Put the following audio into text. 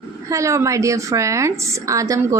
Hello my dear friends, Adam.